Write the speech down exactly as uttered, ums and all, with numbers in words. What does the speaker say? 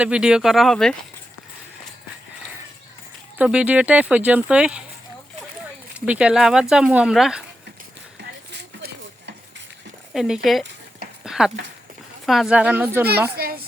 Video করা হবে। তো ভিডিওটা এ পর্যন্তই। বিকেলে আবার যাবো আমরা এদিকে হাত পা জারানোর জন্য।